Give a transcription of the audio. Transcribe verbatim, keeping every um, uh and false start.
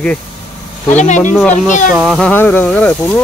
തുരുമ്പെന്ന് പറഞ്ഞ സാധനം ഫുൾ.